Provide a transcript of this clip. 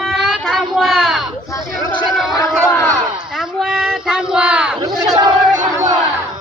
थांबवा, थांबवा, थांबवा.